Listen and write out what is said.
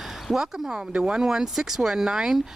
Welcome home to 11619.